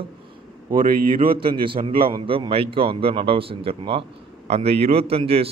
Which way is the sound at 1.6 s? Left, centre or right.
Right.